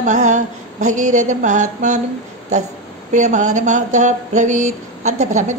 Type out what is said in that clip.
భగీరథం మహాత్మానం తస్ప్రియమానమాత బ్రవీత్. అంత బ్రహ్మ.